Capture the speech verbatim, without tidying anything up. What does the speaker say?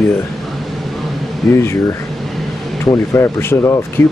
You use your twenty-five percent off coupon.